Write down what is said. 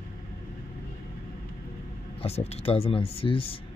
As of 2006.